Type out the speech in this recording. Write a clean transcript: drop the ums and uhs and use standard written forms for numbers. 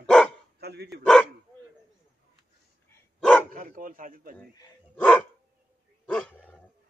کل ویڈیو بنا۔ کل کول ساجد بھاجی۔